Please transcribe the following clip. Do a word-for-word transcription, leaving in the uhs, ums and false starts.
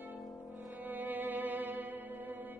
(no speech)